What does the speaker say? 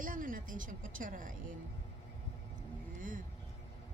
Kailangan natin siyang kutsarain. Ayan.